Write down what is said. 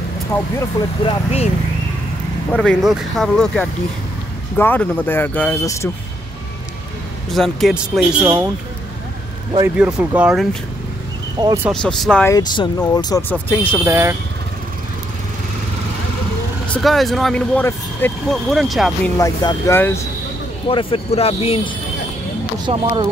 How beautiful it would have been. By the way, have a look at the garden over there, guys. As to there's a kids play zone. Very beautiful garden. All sorts of slides and all sorts of things over there. So guys, you know, I mean, what if it wouldn't have been like that, guys? What if it would have been for some other